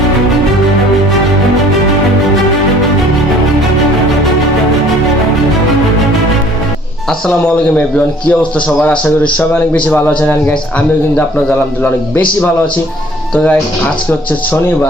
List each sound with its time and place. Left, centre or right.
7.9 s a man's voice: centre
13.3 s a man's voice: centre